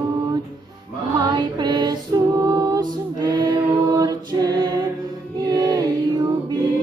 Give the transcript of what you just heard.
Mai presus de orice e iubirea.